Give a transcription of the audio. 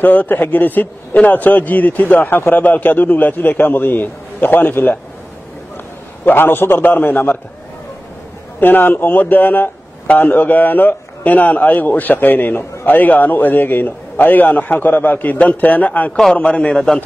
Tixgelisid, inaad soo jiidatid oo waxaan ku rabaalkii aad u nuglaatid bay kaa mudan yihiin. Ikhwaani fillah, waxaan isu dardaarmaynaa marka inaan ummaddeena aan ogaano inaan ayaga u shaqaynayno, ayaga aan u adeegayno, ayaga aan waxaan ku rabaalkii danteenna aan ka hormarinayno.